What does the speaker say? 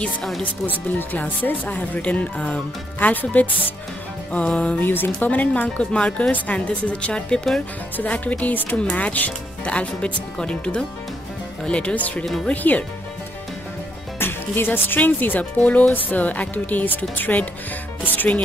These are disposable glasses. I have written alphabets using permanent markers, and this is a chart paper. So the activity is to match the alphabets according to the letters written over here. These are strings, these are polos. The activity is to thread the string.